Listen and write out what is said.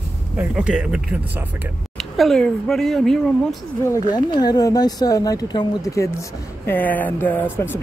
Okay, I'm going to turn this off again. Hello everybody, I'm here on Roncesvalles again. I had a nice night at home with the kids and spent some